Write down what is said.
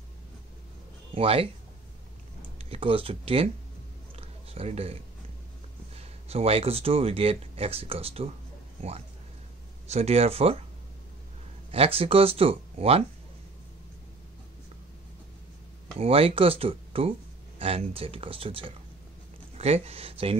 Y equals to 10, sorry, so y equals to 2, we get x equals to 1. So therefore x equals to 1, y equals to 2, and z equals to 0. Okay, so in